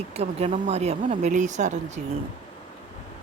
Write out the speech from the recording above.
கனம் மாறியாமல் நம்ம மெலிசாக அரைஞ்சிக்கணும்.